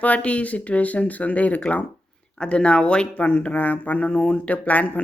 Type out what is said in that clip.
Party situations வந்து இருக்கலாம். அதை நான் அவாய்ட் பண்ணணுன்ட்டு பிளான்.